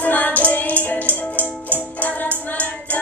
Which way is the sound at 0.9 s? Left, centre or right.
Left.